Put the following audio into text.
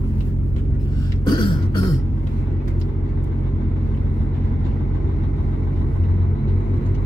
(no speech)